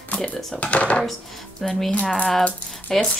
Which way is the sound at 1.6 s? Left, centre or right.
Centre.